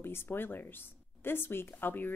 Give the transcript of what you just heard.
Be spoilers. This week, I'll be